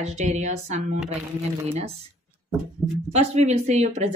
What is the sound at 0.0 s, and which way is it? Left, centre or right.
Speech, right.